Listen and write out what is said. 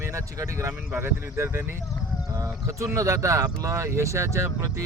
मेहनत चिकाटी ग्रामीण भागातील विद्यार्थ्यांनी खचून न जाता आपलं यशाच्या प्रती.